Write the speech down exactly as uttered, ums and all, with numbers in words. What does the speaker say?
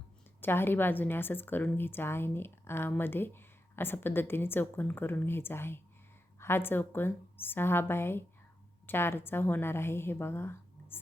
चारही बाजूने असंच करून घ्यायचं आहे आणि मध्ये अशा पद्धतीने चौकोन करून घ्यायचा आहे. हा चौकोन सहा बाय चारचा होणार आहे. हे बघा.